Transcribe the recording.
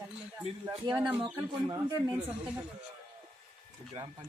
ఏమైనా మొక్కలు కొనుక్కుంటే మేము సొంతంగా. గ్రామ.